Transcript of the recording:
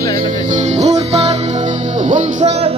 Ur parka.